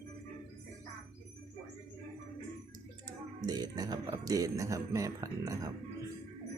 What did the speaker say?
เดตนะครับ อัปเดตนะครับ แม่พันธุ์นะครับ